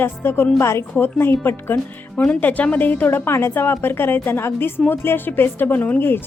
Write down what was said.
जास्त करून बारीक होत नाही पटकन, म्हणून त्याच्यामध्येही थोडं पाण्याचा वापर करायचा आणि अगदी स्मूथली अशी पेस्ट बनवून घ्यायची.